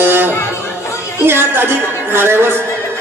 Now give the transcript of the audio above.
Nya tadi harewos.